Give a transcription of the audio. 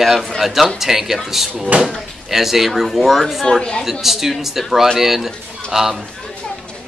Have a dunk tank at the school as a reward for the students that brought in.